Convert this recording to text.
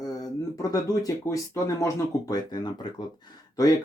Продадуть якусь, то не можна купити, наприклад. То.